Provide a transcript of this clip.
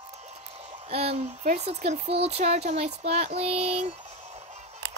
First let's go full charge on my Splatling.